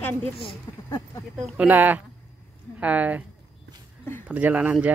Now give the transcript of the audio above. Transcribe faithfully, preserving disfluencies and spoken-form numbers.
Udah. Hai. Perjalanan jauh.